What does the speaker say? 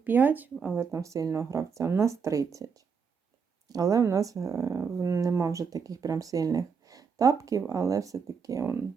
5, але там сильного гравця, у нас 30. Але в нас нема вже таких прям сильних тапків, але все-таки он.